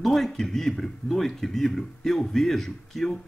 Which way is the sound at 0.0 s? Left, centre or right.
Centre.